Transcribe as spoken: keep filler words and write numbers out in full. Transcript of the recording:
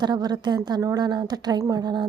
ಥರ ಬರುತ್ತೆ ಅಂತ ನೋಡೋಣ ಅಂತ ಟ್ರೈ ಮಾಡೋಣ.